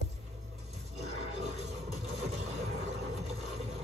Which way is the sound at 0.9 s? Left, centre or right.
Right.